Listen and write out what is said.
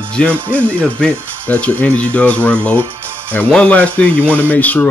Gym in the event that your energy does run low. And one last thing you want to make sure